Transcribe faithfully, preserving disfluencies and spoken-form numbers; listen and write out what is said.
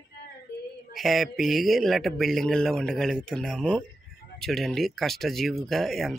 హ్యాపీగా ఇలాంటి బిల్డింగుల్లో ఉండగలుగుతున్నాము. చూడండి, కష్టజీవిగా ఎంత.